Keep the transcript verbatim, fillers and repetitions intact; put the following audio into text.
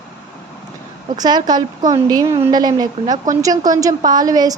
ఒకసారి కలుపుకోండి ఉండలేం లేకుండా. కొంచెం కొంచెం పాలు వేస్తూ.